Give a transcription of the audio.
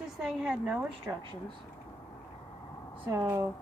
This thing had no instructions, so